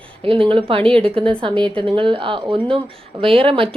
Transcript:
അല്ലെങ്കിൽ നിങ്ങൾ പണിയെടുക്കുന്ന സമയത്ത് നിങ്ങൾ ഒന്നും വേറെ മറ്റു.